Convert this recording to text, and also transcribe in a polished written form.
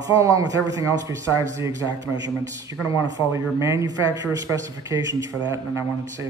Follow along with everything else besides the exact measurements. You're going to want to follow your manufacturer's specifications for that, and I wanted to say